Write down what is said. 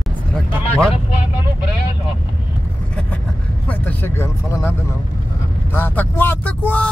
Será que tá coado? Tá no brejo, ó. Mas tá chegando, não fala nada não. Tá coado, tá coado.